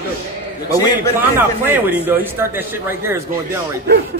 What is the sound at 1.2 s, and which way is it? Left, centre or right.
A man's voice, centre.